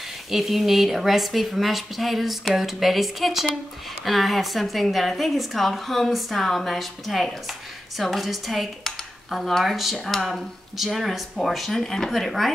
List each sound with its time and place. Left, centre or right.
0.3 s speech: centre